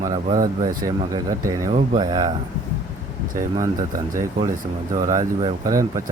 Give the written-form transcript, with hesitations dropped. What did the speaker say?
મારા ભરતભાઈ છે, એમાં કંઈ ઘટે નહીં હો ભાઈ. હા, જય માનતા, જય કોળી સમાજ. જો રાજભાઈ કરે ને 50.